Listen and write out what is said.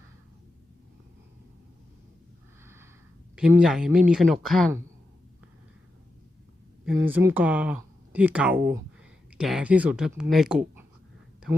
พิมพ์ใหญ่ไม่มีกระหนกข้าง เป็นซุ้มกอที่เก่าแก่ที่สุดครับในกุ ทั้ง